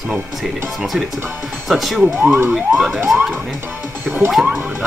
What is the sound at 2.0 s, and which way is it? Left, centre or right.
Speech, right.